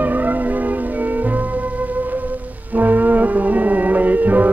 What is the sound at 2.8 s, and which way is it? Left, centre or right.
Music, right.